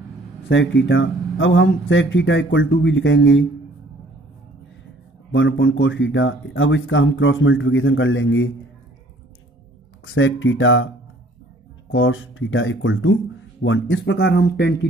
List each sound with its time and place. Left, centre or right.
0.5 s speech: left
5.3 s speech: left
10.0 s speech: left
11.9 s speech: left